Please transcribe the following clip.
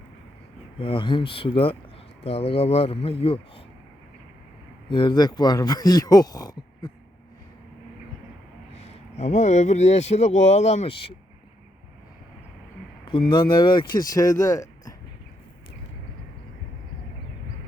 Bakayım suda dalga var mı? Yok. Ördek var mı? Yok. Ama öbür yeşili kovalamış. Bundan evvelki şeyde.